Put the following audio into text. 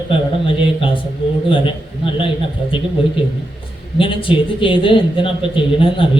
ഇപ്പം എവിടം വരെ? കാസർഗോഡ് വരെ എന്നല്ല, അതിനപ്പുറത്തേക്ക് പോയി കഴിഞ്ഞു. ഇങ്ങനെ ചെയ്ത് ചെയ്ത് എന്തിനപ്പം ചെയ്യണമെന്നറിയില്ല.